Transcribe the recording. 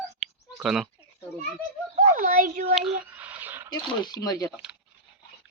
કનો? એક ડોશી મરી જતો.